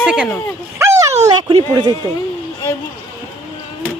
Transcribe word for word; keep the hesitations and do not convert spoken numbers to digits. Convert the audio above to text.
কেন? আল্লাহ আল্লাহ, এখনই পড়ে যেত।